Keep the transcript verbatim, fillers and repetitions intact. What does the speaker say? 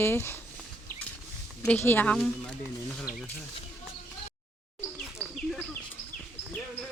দেখি আম।